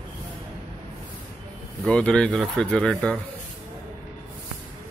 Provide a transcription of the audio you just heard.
Godrej refrigerator.